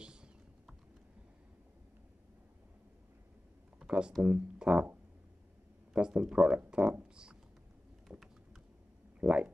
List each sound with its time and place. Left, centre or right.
0.0 s typing: centre
3.8 s speech: centre
5.9 s speech: centre
8.1 s typing: centre
9.2 s speech: centre